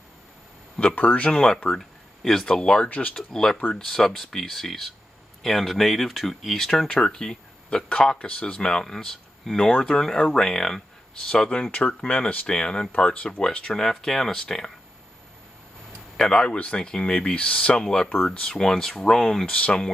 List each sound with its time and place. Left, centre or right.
0.7 s speech: left
1.3 s speech: centre
11.7 s speech: left
16.2 s speech: centre